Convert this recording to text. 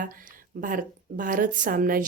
भारत सामना.